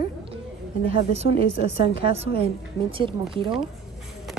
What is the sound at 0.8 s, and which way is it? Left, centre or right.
A woman's voice, right.